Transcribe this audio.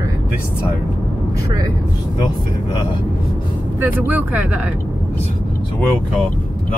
This town. True. There's nothing there. There's a Wilko though. It's a Wilko.